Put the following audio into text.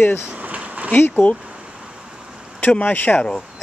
Is equal to my shadow.